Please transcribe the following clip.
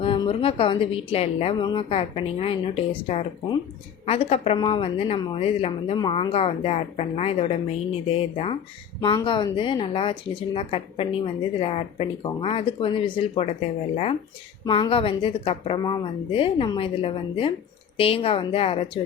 முருங்கைக்காய் வந்து வீட்டில் இல்லை, முருங்கைக்காய் ஆட் பண்ணிங்கன்னா இன்னும் டேஸ்ட்டாக இருக்கும். அதுக்கப்புறமா வந்து நம்ம வந்து இதில் வந்து மாங்காய் வந்து ஆட் பண்ணலாம். இதோட மெயின் இதே தான். மாங்காய் வந்து நல்லா சின்ன சின்னதாக கட் பண்ணி வந்து இதில் ஆட் பண்ணிக்கோங்க. அதுக்கு வந்து விசில் போட தேவையில்லை. மாங்காய் வெந்ததுக்கப்புறமா வந்து நம்ம இதில் வந்து தேங்காய் வந்து அரைச்சி.